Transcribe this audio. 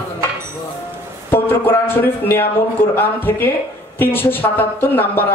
পবিত্র কোরআন শরীফ নিয়ামুল কোরআন থেকে 377 নাম্বার।